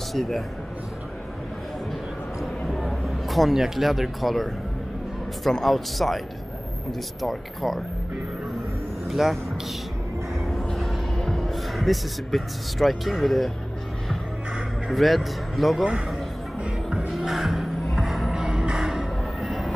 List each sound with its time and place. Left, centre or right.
0.1 s a man's voice: centre
2.8 s speech: centre
5.5 s speech: centre
9.1 s speech: centre
10.5 s a sound: centre
14.9 s speech: centre
16.6 s music: centre
17.3 s music: centre